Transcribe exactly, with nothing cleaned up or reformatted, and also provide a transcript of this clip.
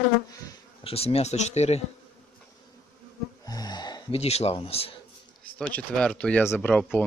Так що сім'я сто чотири відійшла у нас. сто четверту я забрав повністю.